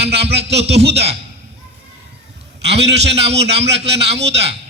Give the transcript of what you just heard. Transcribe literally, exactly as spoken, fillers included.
নাম রাখলো তফুদা। আমির হোসেন আমু নাম রাখলেন আমুদা।